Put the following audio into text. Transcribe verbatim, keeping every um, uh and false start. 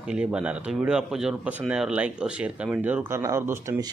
के लिए बना रहा। तो वीडियो आपको जरूर पसंद आए और लाइक और शेयर कमेंट जरूर करना और दोस्तों में।